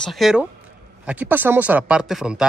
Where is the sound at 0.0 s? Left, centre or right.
Centre.